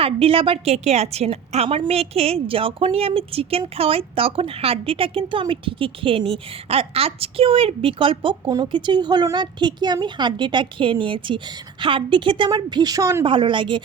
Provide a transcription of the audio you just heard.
হাড্ডি লাভার কে কে আছেন? আমার মেয়েকে যখনই আমি চিকেন খাওয়াই তখন হাড্ডিটা কিন্তু আমি ঠিকই খেয়ে নিই। আর আজকেও এর বিকল্প কোনো কিছুই হলো না, ঠিকই আমি হাড্ডিটা খেয়ে নিয়েছি। হাড্ডি খেতে আমার ভীষণ ভালো লাগে।